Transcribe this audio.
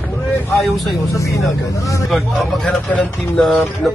Ayaw sa'yo, sabihin na agad. Maghanap ka ng team na